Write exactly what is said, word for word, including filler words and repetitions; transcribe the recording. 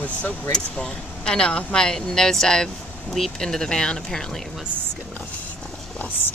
Was so graceful. I know. My nosedive leap into the van apparently was good enough. Last.